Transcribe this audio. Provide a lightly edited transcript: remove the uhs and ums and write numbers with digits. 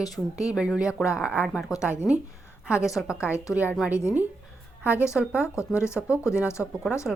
ಶುಂಠಿ ಬೆಳ್ಳುಳ್ಳಿ ಕೂಡ ಆ್ಯಡ್ ಮಾಡ್ಕೋತಾ ಇದ್ದೀನಿ. ಹಾಗೆ ಸ್ವಲ್ಪ ಕಾಯಿ ತುರಿ ಆ್ಯಡ್ ಮಾಡಿದ್ದೀನಿ. ಹಾಗೆ ಸ್ವಲ್ಪ ಕೊತ್ತಂಬರಿ ಸೊಪ್ಪು, ಪುದೀನ ಸೊಪ್ಪು ಕೂಡ ಸ್ವಲ್ಪ.